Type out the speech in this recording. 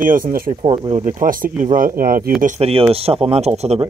Videos in this report, we would request that you view this video as supplemental to the written.